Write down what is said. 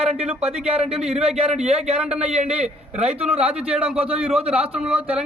గ్యారంటీలు, 10 గ్యారంటీలు, 20 గ్యారంటీ, ఏ గ్యారంటీ అయ్యండి. రైతును రాజు చేయడం కోసం ఈ రోజు రాష్ట్రంలో తెలంగాణ.